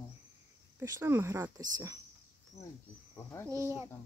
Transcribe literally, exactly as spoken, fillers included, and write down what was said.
Пішли ми гратися. Ну йдіть, пограйтеся там.